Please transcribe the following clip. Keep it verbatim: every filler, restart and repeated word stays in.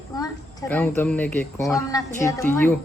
કહું તમને કે કોણ જીતી ગયું.